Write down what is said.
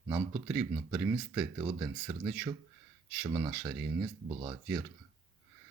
Нам потрібно перемістити один сірничок, щоб наша рівність була вірною.